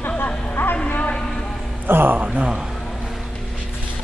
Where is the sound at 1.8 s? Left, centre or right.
Right.